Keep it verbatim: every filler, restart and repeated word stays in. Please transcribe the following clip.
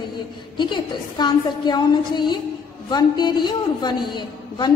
चाहिए। ठीक है, तो इसका आंसर क्या होना चाहिए, वन पेयर ये और वन ये, वन।